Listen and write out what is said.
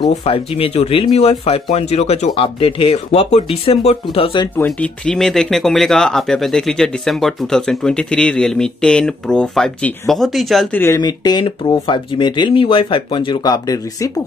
Pro 5G में जो Realme UI 5.0 का जो अपडेट है वो आपको दिसंबर 2023 में देखने को मिलेगा। आप यहाँ पे देख लीजिए दिसंबर 2023 Realme 10 Pro 5G। बहुत ही जल्द Realme 10 Pro 5G में Realme UI 5.0 का अपडेट रिसीव।